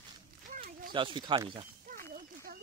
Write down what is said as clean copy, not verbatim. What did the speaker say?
下去看一下。